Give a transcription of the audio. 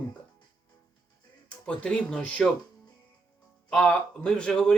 Потрібно, щоб. А ми вже говорили.